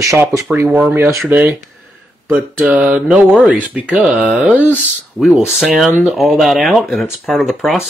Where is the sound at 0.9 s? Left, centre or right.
Right.